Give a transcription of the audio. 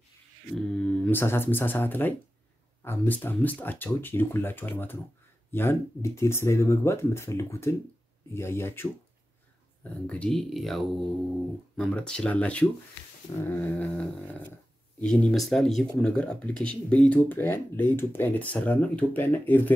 ምሳ ሰዓት ላይ አምስት አምስት አቻዎች ይልኩላችኋል ማለት ነው። ያን details ላይ በመግባት የምትፈልጉትን እያያችሁ እንግዲህ ያው መምረጥ ትችላላችሁ። ይህን ይመስላል። ይህ ቁም ነገር application በኢትዮጵያውያን ለኢትዮጵያውያን የተሰራ ነው። ኢትዮጵያና ኤርትራ።